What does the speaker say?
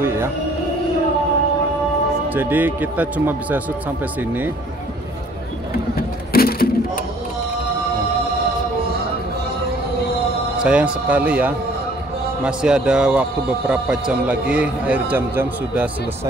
Ya. Jadi kita cuma bisa shoot sampai sini. Sayang sekali ya, masih ada waktu beberapa jam lagi air Zam-Zam sudah selesai.